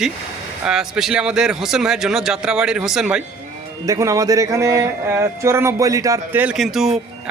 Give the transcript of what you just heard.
Specially আমাদের হোসেন ভাইয়ের জন্য, যাত্রাবাড়ির হোসেন ভাই। দেখুন আমাদের এখানে 94 লিটার তেল কিন্তু।